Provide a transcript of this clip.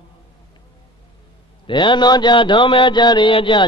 Dānañca dhammacariyā ca